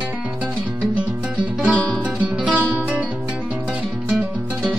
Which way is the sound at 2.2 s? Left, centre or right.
Centre.